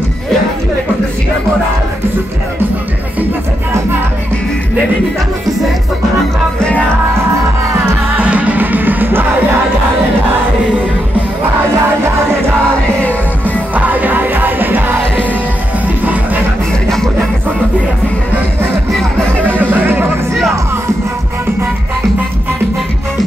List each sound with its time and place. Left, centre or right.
8.2 s music: right
13.7 s music: right
19.6 s music: right